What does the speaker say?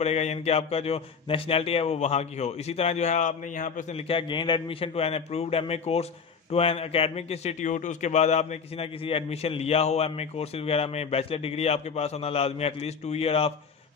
पड़ेगा, यानी कि आपका जो नेशनैलिटी है वो वहाँ की हो। इसी तरह जो है आपने यहाँ पे उसने लिखा है gained admission to an approved MA course to an academic institute। उसके बाद आपने किसी ना किसी एडमिशन लिया हो एमए कोर्सेज वगैरह में, बैचलर डिग्री आपके पास होना लाजमी, at least 2 year of।